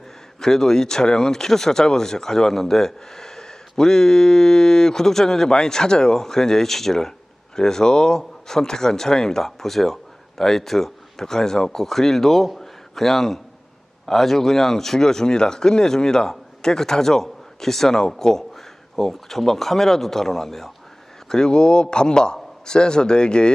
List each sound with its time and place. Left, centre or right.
0.3 s a man's voice: centre